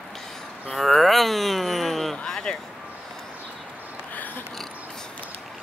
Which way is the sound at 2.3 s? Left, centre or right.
Centre.